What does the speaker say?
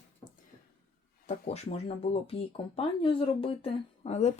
Також можна було б їй компанію зробити, але